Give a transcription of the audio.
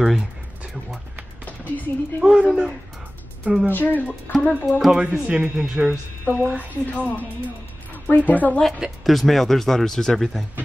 3, 2, 1. Do you see anything? Oh, I don't know. I don't know. Sure, comment below. Comment if you see anything, Sharers. The wall's too tall. Wait, there's a light. There's mail, there's letters, there's everything.